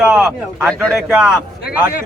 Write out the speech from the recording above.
8 টাকা।